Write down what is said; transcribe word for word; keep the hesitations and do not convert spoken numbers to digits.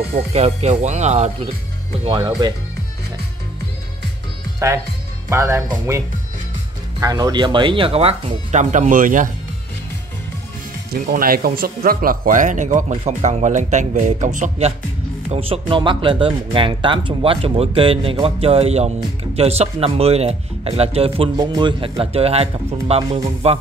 Keo keo quấn uh, bên ngoài ở về. Tem ba tem còn nguyên. Hàng nội địa Mỹ nha các bác, một trăm mười nha. Những con này công suất rất là khỏe nên các bác mình không cần phải lên tăng về công suất nha. Công suất nó mắc lên tới một nghìn tám trăm oát cho mỗi kênh nên các bác chơi dòng chơi sub năm mươi này, hoặc là chơi full bốn mươi, hoặc là chơi hai cặp full ba mươi vân vân.